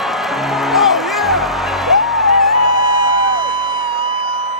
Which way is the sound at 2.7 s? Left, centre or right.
Left.